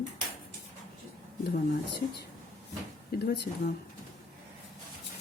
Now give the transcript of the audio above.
12 і 22.